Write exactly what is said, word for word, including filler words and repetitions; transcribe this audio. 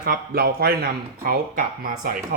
ครับ เราค่อยนำเขากลับมาใส่เข้า